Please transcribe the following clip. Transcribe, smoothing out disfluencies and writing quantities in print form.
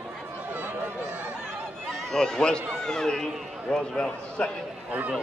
Northwest in the lead, Roosevelt second, Oldville.